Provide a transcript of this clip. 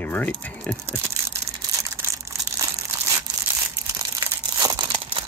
Right?